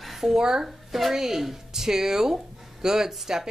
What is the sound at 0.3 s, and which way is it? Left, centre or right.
Speech, centre.